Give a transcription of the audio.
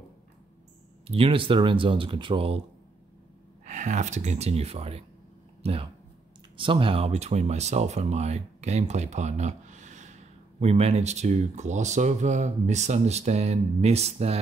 Units that are in zones of control have to continue fighting. Now, somehow between myself and my gameplay partner, we managed to gloss over, misunderstand, miss that.